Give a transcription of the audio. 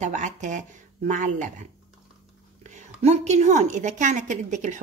تبعتها مع اللبن. ممكن هون إذا كانت عندك.